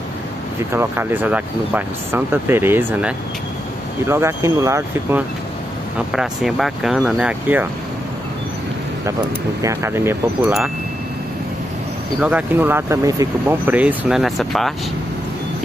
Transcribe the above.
Fica localizado aqui no bairro Santa Teresa, né? E logo aqui no lado fica uma pracinha bacana, né? Aqui, ó. Tem a Academia Popular. E logo aqui no lado também fica o Bom Preço, né? Nessa parte.